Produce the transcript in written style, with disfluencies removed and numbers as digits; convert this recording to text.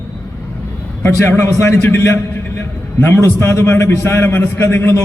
പക്ഷെ അവിടെ അവസാനിച്ചിട്ടില്ല. നമ്മുടെ ഉസ്താദുമാരുടെ വിശാല മനസ്കത നിങ്ങൾ.